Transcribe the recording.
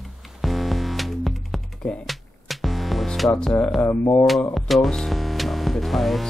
Okay, we'll start more of those. A bit higher.